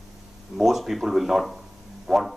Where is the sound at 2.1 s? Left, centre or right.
Centre.